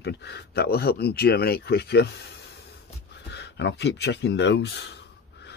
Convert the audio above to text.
That will help them germinate quicker. And I'll keep checking those.